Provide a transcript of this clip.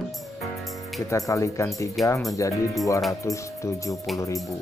Kita kalikan 3 menjadi 270.000.